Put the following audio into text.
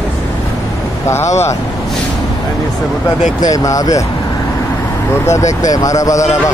Daha var. En iyisi burada bekleyeyim abi. Burada bekleyeyim. Arabalara bak.